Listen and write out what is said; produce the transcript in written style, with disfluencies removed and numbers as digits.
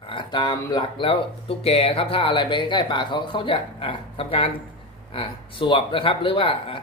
ตามหลักแล้วตุ๊กแกครับถ้าอะไรไปใกล้ปากเขาเขาจะทำการ สวบนะครับ หรือว่า